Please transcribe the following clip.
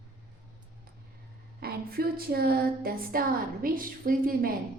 And future, the star, wish fulfillment.